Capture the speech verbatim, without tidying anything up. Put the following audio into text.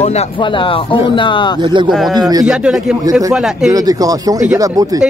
On a, voilà, on a, Il y a de la gourmandise, mais il y a de la, il y a de la, voilà, de la décoration et de la beauté.